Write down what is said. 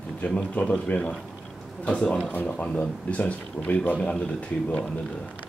怎么做到这边呢？它是 on the this one is probably rubbing under the table, under the.